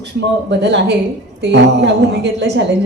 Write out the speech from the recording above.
सूक्ष्म बदल आहे ते ह्या भूमिकेतलं चॅलेंज.